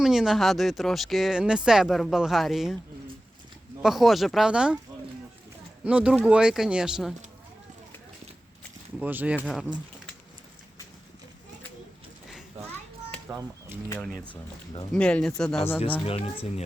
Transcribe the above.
Мені нагадує трошки Несебер в Болгарії. Похоже, правда? Ну, другой, конечно. Боже, як гарно. Там мельница, да? А Мельниця, да, да, здесь да. мельницы нет.